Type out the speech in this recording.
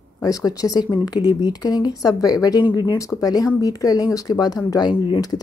और इसको अच्छे से 1 मिनट के लिए बीट करेंगे। सब वेट इंग्रेडिएंट्स को पहले हम बीट कर लेंगे, उसके बाद हम ड्राई इंग्रेडिएंट्स की।